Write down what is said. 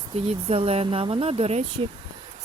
Стоїть зелена. Вона, до речі,